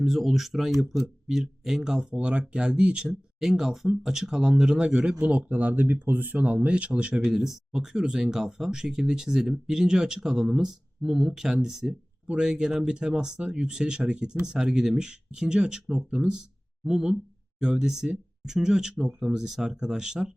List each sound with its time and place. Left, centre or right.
0.0 s speech: centre; by 6.3 s right
6.3 s speech: right
7.3 s speech: centre